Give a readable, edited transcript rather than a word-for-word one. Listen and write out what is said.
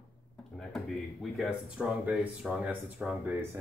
And that can be weak acid, strong base, strong acid, strong base,